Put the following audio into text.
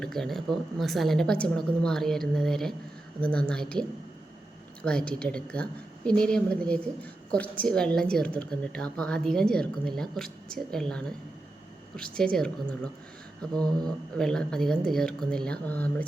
കൊടുക്കുകയാണ്. അപ്പോൾ മസാലേന്റെ പച്ചമുളകൊന്ന് മാറി വരുന്നത് വരെ ഒന്ന് നന്നായിട്ട് വഴറ്റിയിട്ടെടുക്കുക. പിന്നീട് നമ്മളിതിലേക്ക് കുറച്ച് വെള്ളം ചേർത്ത് കൊടുക്കുന്നുണ്ട് കേട്ടോ. അപ്പോൾ അധികം ചേർക്കുന്നില്ല, കുറച്ച് വെള്ളമാണ്, കുറച്ചേ ചേർക്കുന്നുള്ളൂ. അപ്പോൾ വെള്ളം അധികം ചേർക്കുന്നില്ല. നമ്മൾ.